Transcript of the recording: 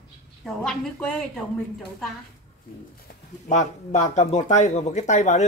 Trầu ăn với quê, trầu mình, trầu ta. Bà cầm một tay, còn một cái tay bà đưa.